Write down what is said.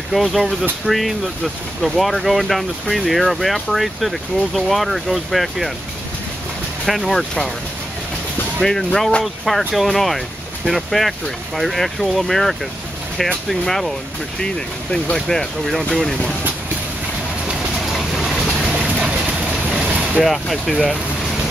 It goes over the screen, the water going down the screen, the air evaporates it, it cools the water, it goes back in. 10 horsepower. Made in Melrose Park, Illinois, in a factory by actual Americans, casting metal and machining and things like that that we don't do anymore. Yeah, I see that.